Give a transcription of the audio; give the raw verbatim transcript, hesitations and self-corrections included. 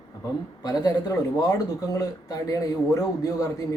അപ്പം പലതരത്തിലുള്ള ഒരുപാട് ദുഃഖങ്ങൾ താണ്ടിയാണ് ഈ ഓരോ ഉദ്യോഗാർത്ഥിയും.